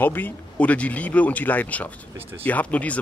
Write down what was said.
Hobby oder die Liebe und die Leidenschaft. Richtig. Ihr habt nur diese